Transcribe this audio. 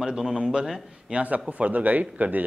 हमारे दोनों नंबर हैं, यहाँ से आपको फर्दर गाइड कर दिया जाएगा।